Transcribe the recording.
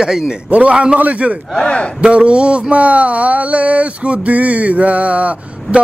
Hayne. War waxaan maqli jiray daruuf maa laysku diidaa.